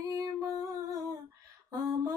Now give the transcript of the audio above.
মা। আমার।